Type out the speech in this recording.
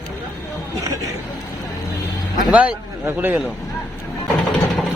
ভাই খুলে গেল।